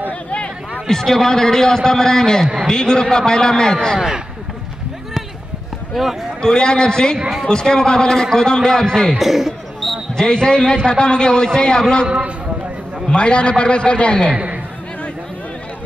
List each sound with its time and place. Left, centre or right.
0.8 s a man's voice: centre
6.0 s speech: centre
6.4 s a man's voice: centre
9.2 s a sound: centre
10.1 s a man's voice: centre
13.1 s a man's voice: left